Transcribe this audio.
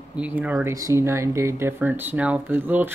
You can already see night and day difference. Now, the little